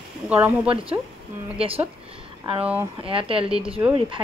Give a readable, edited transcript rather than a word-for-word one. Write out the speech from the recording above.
গৰম হ'ব দিছোঁ গেছত আৰু এয়া তেল দি দিছোঁ। ৰিফাইন।